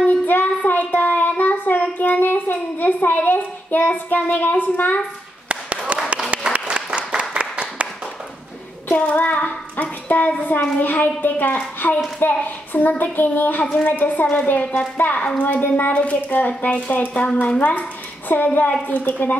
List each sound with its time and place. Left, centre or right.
0.0 s child singing: left
5.5 s a sound: right
6.3 s applause: right
9.0 s a woman's voice: left